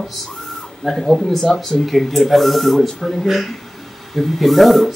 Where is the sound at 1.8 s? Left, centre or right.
Centre.